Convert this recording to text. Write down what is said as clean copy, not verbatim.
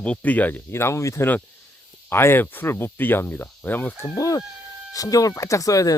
못 비게 하지. 이 나무 밑에는 아예 풀을 못 비게 합니다. 왜냐면 뭐 신경을 바짝 써야.